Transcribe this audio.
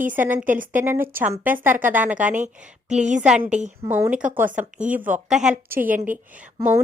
తీసానని తెలిస్తే నన్ను చంపేస్తారు కదా అనగానే, ప్లీజ్ ఆంటీ, మౌనిక కోసం ఈ ఒక్క హెల్ప్ చేయండి.